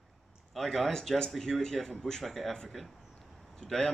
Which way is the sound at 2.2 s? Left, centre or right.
Centre.